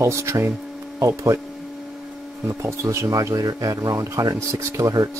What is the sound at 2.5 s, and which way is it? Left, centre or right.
Speech, right.